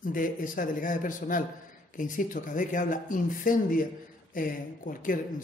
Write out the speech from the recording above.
De esa delegada de personal que, insisto, cada vez que habla incendia cualquier